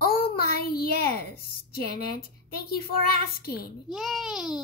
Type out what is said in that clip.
Oh my yes, Janet. Thank you for asking. Yay!